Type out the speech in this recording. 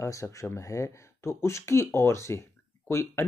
असक्षम है तो उसकी ओर से कोई।